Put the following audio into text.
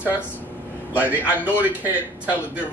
Test. Like I know they can't tell the difference.